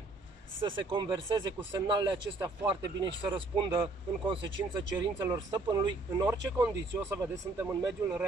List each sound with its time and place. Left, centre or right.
0.7 s speech: centre